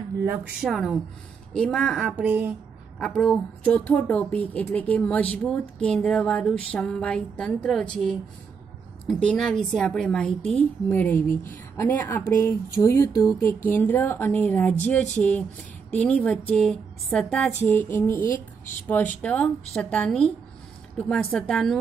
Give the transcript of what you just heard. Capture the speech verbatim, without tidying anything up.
લક્ષણો, એમાં આપણે આપણો ચોથો ટોપિક એટલે કે મજબૂત કેન્દ્રવાળું સમવાય તંત્ર છે તેના વિશે આપણે માહિતી મેળવી. અને આપણે જોયું હતું કે કેન્દ્ર અને રાજ્ય છે તેની વચ્ચે સત્તા છે એની એક સ્પષ્ટ સત્તાની, ટૂંકમાં સત્તાનું.